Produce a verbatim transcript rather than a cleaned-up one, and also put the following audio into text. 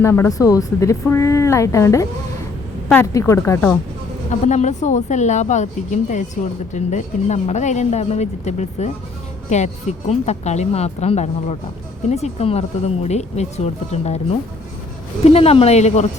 നമ്മുടെ സോസ് ഇതിൽ ഫുള്ളായിട്ട് അങ്ങോട്ട് പരട്ടി കൊടുക്കാം കേട്ടോ. അപ്പം നമ്മൾ സോസ് എല്ലാ ഭാഗത്തേക്കും തേച്ച് കൊടുത്തിട്ടുണ്ട്. പിന്നെ നമ്മുടെ കയ്യിലുണ്ടായിരുന്ന വെജിറ്റബിൾസ് ക്യാപ്സിക്കും തക്കാളിയും മാത്രമേ ഉണ്ടായിരുന്നുള്ളൂ കേട്ടോ. പിന്നെ ചിക്കൻ വറുത്തതും കൂടി വെച്ച് കൊടുത്തിട്ടുണ്ടായിരുന്നു. പിന്നെ നമ്മളെ കയ്യിൽ കുറച്ച്.